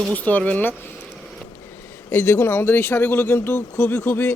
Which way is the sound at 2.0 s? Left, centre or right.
Left.